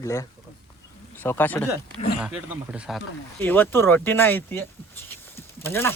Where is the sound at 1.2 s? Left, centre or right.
Centre.